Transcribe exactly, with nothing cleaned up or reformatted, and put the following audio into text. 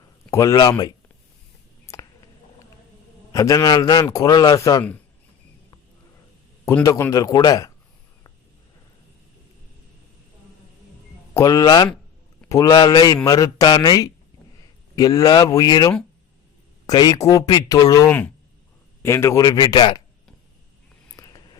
கொல்லாமை. அதனால்தான் குரலாசான் குந்த குந்தர் கூட கொல்லான் புலாலை மறுத்தானை எல்லா உயிரும் கைகூப்பி தொழும் என்று குறிப்பிட்டார்.